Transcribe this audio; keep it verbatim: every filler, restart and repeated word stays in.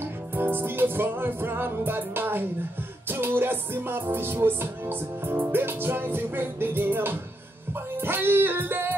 Stay far from bad mind. Judas him have to show signs. Them try to break the game. Hail.